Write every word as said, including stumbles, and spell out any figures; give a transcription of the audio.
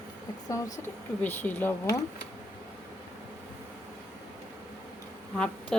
এক চামচের একটু বেশি লবণ, হাফ চা।